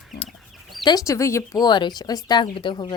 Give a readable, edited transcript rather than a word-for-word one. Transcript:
Те, що ви є поруч, ось так буду говорити.